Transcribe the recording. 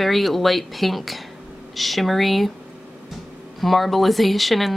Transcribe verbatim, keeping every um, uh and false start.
Very light pink, shimmery marbleization in